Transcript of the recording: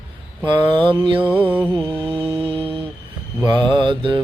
પામ્યો હું. વાદ.